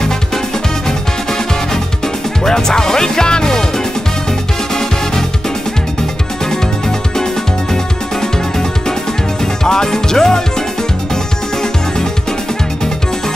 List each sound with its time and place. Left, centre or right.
2.4 s music: centre
7.7 s music: centre